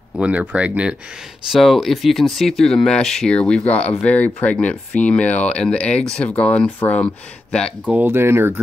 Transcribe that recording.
When they're pregnant. So if you can see through the mesh here, we've got a very pregnant female, and the eggs have gone from that golden or